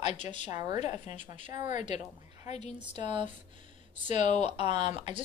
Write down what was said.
I just showered. I finished my shower. I did all my hygiene stuff. So I just